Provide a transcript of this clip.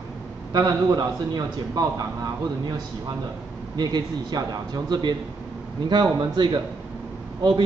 当然，如果老师你有简报档啊，或者你有喜欢的，你也可以自己下载。从这边，你看我们这个 OB。